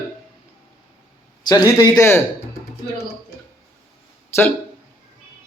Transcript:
चल इथे इथे. व्हिडिओ बघते. चल.